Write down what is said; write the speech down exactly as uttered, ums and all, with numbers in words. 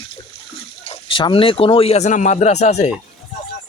সামনে কোনো ই আছে না, মাদ্রাসা আছে?